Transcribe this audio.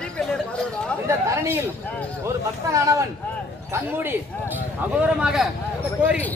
இந்த தரணியில் ஒரு பக்தனானவன் கண்மூடி அகோரமாக கோரி.